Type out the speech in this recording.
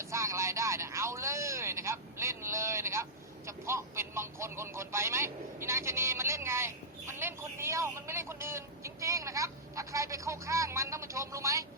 สร้างรายได้นะเอาเลยนะครับ เล่นเลยนะครับ เฉพาะเป็นบางคนคนคนไปไหมมีนางชะนีมันเล่นไง มันเล่นคนเดียวมันไม่เล่นคนอื่น จริง ๆ นะครับ ถ้าใครไปเข้าข้างมันท่านผู้ชมรู้ไหม